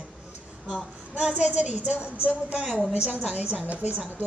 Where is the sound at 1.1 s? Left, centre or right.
Right.